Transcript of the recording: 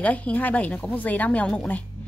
Đây, hình 27 là có một dề đang mèo nụ này.